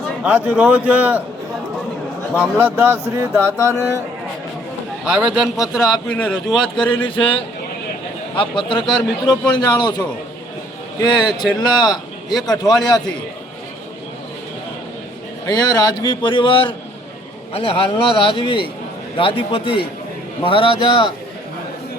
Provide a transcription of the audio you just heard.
આજ રોજ મામલતદાર શ્રી દાતાને આવેદનપત્ર આપીને રજૂઆત કરેલી છે. આ પત્રકાર મિત્રો પણ જાણો છો કે છેલ્લા એક અઠવાડિયાથી અહીંયા રાજવી પરિવાર અને હાલના રાજવી ગાદીપતિ મહારાજા.